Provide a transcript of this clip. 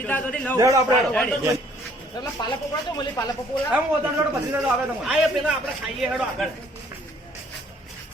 લેડો આપણે હેડો. એટલે પાલક પકોડા તો મળી, પાલક પકોડા. એમ પોતાનો લોટ પછી તો આવે તમને. આ એ પેલા આપણે ખાઈએ, હેડો આગળ.